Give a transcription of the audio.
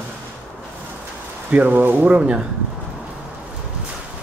Первого уровня.